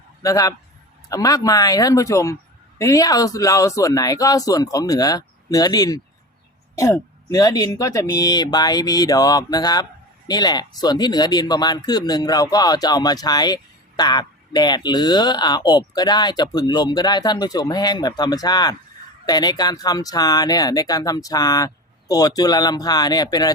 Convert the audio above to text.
นะครับ มากมายท่านผู้ชมทีนี้เอาเราส่วนไหนก็เอาส่วนของเหนือดิน เหนือดินก็จะมีใบมีดอกนะครับ นี่แหละ ส่วนที่เหนือดินประมาณคืบหนึ่งเราก็เอาจะเอามาใช้ตากแดดหรืออบก็ได้จะผึ่งลมก็ได้ท่านผู้ชมให้แห้งแบบธรรมชาติ แต่ในการทำชาเนี่ยในการทำชาโกฐจุฬาลัมพาเนี่ยเป็นอะไร